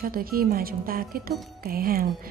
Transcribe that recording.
Cho tới khi mà chúng ta kết thúc cái hàng.